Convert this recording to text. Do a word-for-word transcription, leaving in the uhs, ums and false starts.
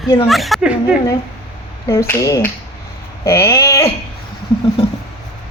ยืนตรงนี้ยืนตรงนี้เร็ว เร็วสิ เอ๊ะ